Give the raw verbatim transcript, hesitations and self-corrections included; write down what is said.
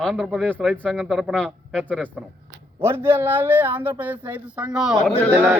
ఆంధ్రప్రదేశ్ రైతు సంఘం తరపున హెచ్చరిస్తున్నాం. వర్ధిల్లాలి ఆంధ్రప్రదేశ్ రైతు సంఘం. వర్ధిల్లాలి.